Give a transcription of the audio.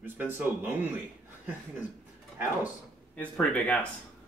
It's been so lonely in this house. It's a pretty big house.